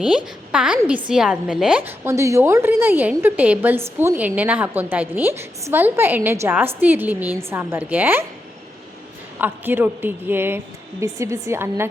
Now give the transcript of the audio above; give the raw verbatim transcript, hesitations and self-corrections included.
PAN ಬಿಸಿ ಆದಮೇಲೆ ಒಂದು ಏಳರಿಂದ ಎಂಟು ಟೇಬಲ್ ಸ್ಪೂನ್ ಎಣ್ಣೆನ ಹಾಕ್ಕೊತಾ ಇದ್ದೀನಿ. ಸ್ವಲ್ಪ ಎಣ್ಣೆ ಜಾಸ್ತಿ ಇರಲಿ ಮೀನು ಸಾಂಬಾರಿಗೆ. ಅಕ್ಕಿ ರೊಟ್ಟಿಗೆ, ಬಿಸಿ ಬಿಸಿ ಅನ್ನ.